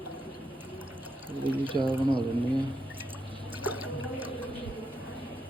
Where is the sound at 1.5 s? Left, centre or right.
Centre.